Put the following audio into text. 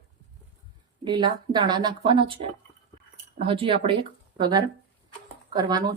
લીલા ધાણા નાખવાના છે. હજી આપણે એક વઘાર કરવાનો.